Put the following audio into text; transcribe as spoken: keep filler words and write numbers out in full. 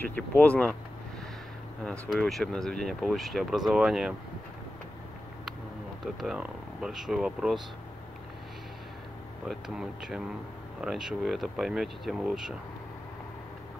Поздно свое учебное заведение, получите образование. Вот это большой вопрос. Поэтому чем раньше вы это поймете, тем лучше.